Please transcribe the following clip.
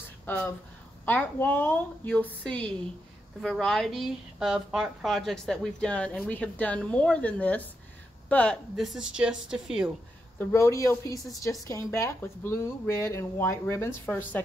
Of ArtWall, you'll see the variety of art projects that we've done, and we have done more than this, but this is just a few. The rodeo pieces just came back with blue, red, and white ribbons, first, second.